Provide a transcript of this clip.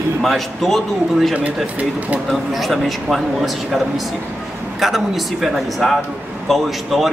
Mas todo o planejamento é feito contando justamente com as nuances de cada município. Cada município é analisado, qual o histórico.